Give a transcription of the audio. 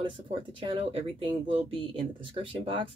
Want to support the channel, everything will be in the description box.